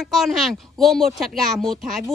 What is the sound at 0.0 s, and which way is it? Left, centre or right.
A woman's voice, centre.